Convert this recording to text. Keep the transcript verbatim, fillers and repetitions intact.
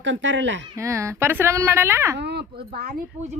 ಅಂತಾರಲ್ಲ. ಹಾ, ಪರಶುರಾಮನ್ ಮಾಡಲ್ಲ. ಹ್ಮ್, ಬಾನಿ ಪೂಜೆ.